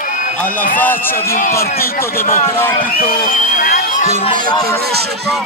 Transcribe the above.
Alla faccia di un partito democratico che ormai conosce più.